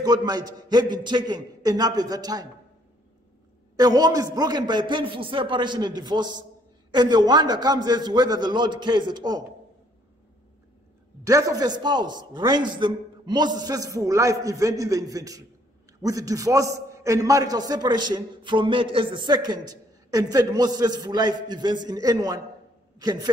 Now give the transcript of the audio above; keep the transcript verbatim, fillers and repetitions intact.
God might have been taking a nap at that time. A home is broken by a painful separation and divorce, and the wonder comes as to whether the Lord cares at all. Death of a spouse ranks the most stressful life event in the inventory, with divorce and marital separation from mate as the second and third most stressful life events in anyone can face.